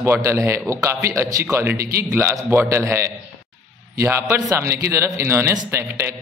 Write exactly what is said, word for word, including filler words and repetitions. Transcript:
Bottle है वो काफी अच्छी क्वालिटी की ग्लास बॉटल है। यहाँ पर सामने की तरफ इन्होंने स्नैक टैग।